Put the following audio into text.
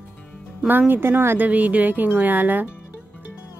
මං හිතනවා අද වීඩියෝ එකෙන් ඔයාලා.